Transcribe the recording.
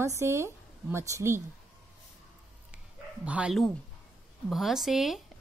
से मछली। भालू, भ से।